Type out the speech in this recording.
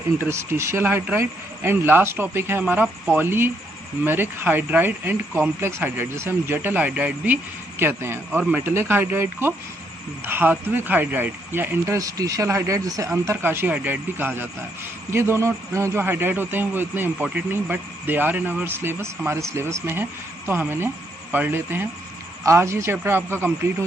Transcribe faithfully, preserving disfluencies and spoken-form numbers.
Interstitial hydride. And last topic है हमारा polymeric hydride and complex hydride, जिसे हम जटिल हाइड्राइड भी कहते हैं। और मेटेलिक हाइड्राइड को धात्विक हाइड्राइड या इंटरस्टिशियल हाइड्राइड, जिसे अंतरकाशी हाइड्राइड भी कहा जाता है। ये दोनों जो हाइड्राइड होते हैं वो इतने इंपॉर्टेंट नहीं, but they are in our syllabus, हमारे सिलेबस में है तो हम इन्हें पढ़ लेते हैं। आज ये चैप्टर आपका कंप्लीट हो।